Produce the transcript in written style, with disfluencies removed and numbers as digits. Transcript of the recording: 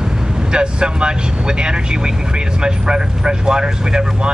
Does so much with energy. We can create as much fresh water as we'd ever want.